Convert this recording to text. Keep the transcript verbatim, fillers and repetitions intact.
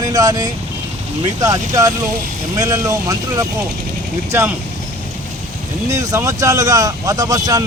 కానీ మిగతా అధికారులు, ఎమ్మెల్యేలు, మంత్రులకు ఇచ్చాము. ఎన్ని సంవత్సరాలుగా పాత బస్ స్టాండ్.